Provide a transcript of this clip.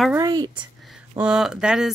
All right. Well, that is